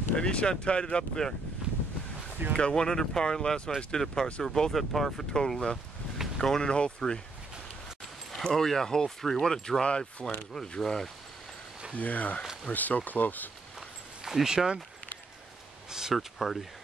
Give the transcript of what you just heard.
And Ishaan tied it up there. Got one under par and last one I just did a par, so we're both at par for total now. Going in hole 3. Oh yeah, hole 3. What a drive, Flanz. What a drive. Yeah, we're so close. Ishaan, search party.